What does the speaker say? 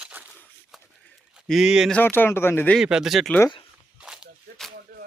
ఈ ఎన్ని సంవత్సరాలు ఉంటుందండి ఇది ఈ పెద్ద చెట్లు?